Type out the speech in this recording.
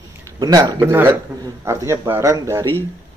Benar gitu kan. Artinya barang dari